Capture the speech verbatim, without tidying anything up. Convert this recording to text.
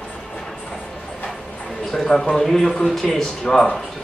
それからこの入力形式は。